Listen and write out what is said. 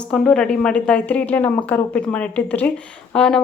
ಕೊಂಡು ರೆಡಿ ಮಾಡಿದ್ದಾಯ್ತು ರೀ. ಇಲ್ಲೇ ನಮ್ಮ ಅಕ್ಕರು ಉಪ್ಪಿಟ್ಟು ಮಾಡಿಟ್ಟಿದ್ರು ರೀ. ನಮ್ಮ.